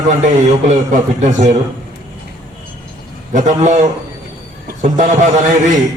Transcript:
యువకుల యొక్క ఫిట్నెస్ వేరు. గతంలో సుల్తానాబాద్ అనేది